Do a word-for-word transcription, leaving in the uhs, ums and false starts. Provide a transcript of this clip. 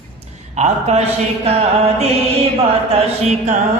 আকাশে কাঁদে, বাতাসে।